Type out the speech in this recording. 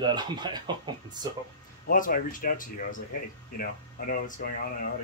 That on my own. So, well, that's why I reached out to you. I was like, hey, you know, I know what's going on. I know how to